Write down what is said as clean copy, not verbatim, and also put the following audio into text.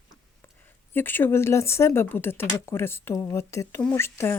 Якщо ви для себе будете використовувати, то можете.